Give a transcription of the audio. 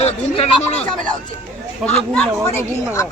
ঝামেলা হচ্ছে। আপনার ঘরে গিয়ে।